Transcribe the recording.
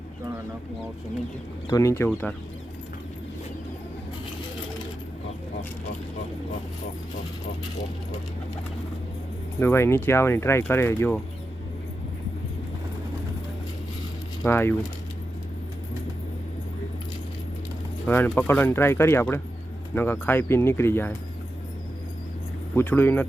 ચણા નાખવું આવશે નીચે. તો નીચે ઉતાર. તો ભાઈ નીચે આવવાની ટ્રાય કરે જો. હા, આવ્યું. હવે આને પકડવાની ટ્રાય કરીએ આપણે, નકર ખાઈ પીને નીકળી જાય. પૂંછડું નથી.